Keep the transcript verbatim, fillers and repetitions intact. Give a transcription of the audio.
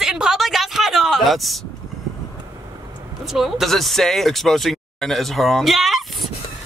In public, that's haram. That's... That's normal. Does it say exposing is haram? Yes!